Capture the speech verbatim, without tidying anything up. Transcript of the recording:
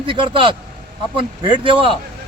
करतात, आपण भेट द्यावा.